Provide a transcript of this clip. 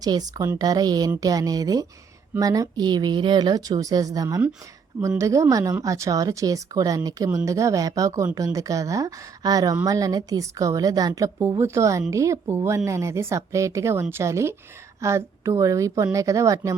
చేసుకుంటారా ఏంటి అనేది మనం ఈ వీడియోలో చూసేద్దాము. ముందుగా మనం ఆ చారు చేసుకోవడానికి ముందుగా వేపాకు ఉంటుంది కదా, ఆ రొమ్మలు అనేది తీసుకోవాలి. దాంట్లో పువ్వుతో అండి, పువ్వు అనేది సపరేట్గా ఉంచాలి. ఆ టూ వైపు ఉన్నాయి కదా, వాటిని.